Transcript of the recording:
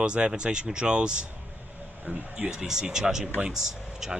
Doors there, ventilation controls, and USB-C charging points. Charge.